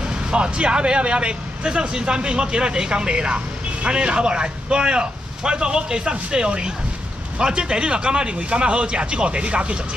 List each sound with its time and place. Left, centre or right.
0.3 s speech: right